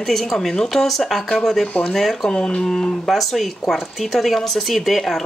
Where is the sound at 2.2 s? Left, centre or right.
Left.